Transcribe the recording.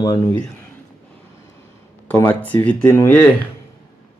Kòman nou ye? Kòman aktivite nou ye?